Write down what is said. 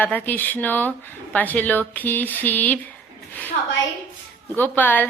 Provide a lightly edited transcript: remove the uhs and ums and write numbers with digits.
রাধাকৃষ্ণ, পাশে লক্ষ্মী, শিব, সবাই, গোপাল।